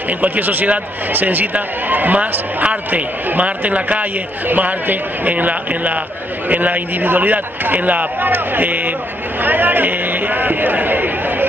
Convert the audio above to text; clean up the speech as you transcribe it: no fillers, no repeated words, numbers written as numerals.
En cualquier sociedad se necesita más arte en la calle, más arte en la individualidad, en la